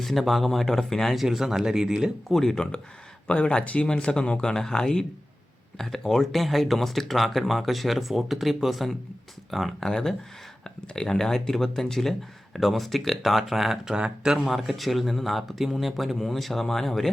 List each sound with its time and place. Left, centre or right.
0.0 s speech: centre
1.1 s speech: centre
2.3 s speech: centre
3.2 s speech: left; by 9.7 s centre
9.8 s speech: centre
13.9 s speech: centre
14.4 s speech: centre